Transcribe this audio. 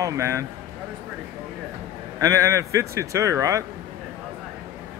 Man. That is pretty cool, yeah. And it fits you too, right?